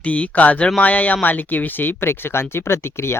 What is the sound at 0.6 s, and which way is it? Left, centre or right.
Speech, left.